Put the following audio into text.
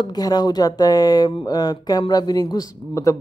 गहरा हो जाता है, कैमरा भी नहीं घुस, मतलब।